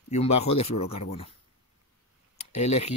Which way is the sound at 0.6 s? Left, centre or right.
Centre.